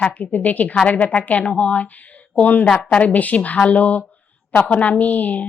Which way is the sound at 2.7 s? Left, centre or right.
Centre.